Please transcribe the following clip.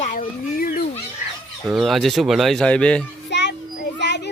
આજે શું ભણાવ્યું સાહેબે? સાહેબે.